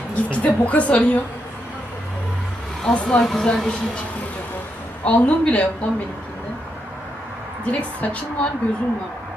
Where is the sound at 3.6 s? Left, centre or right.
Centre.